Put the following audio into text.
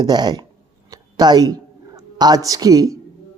দেয়। তাই আজকে।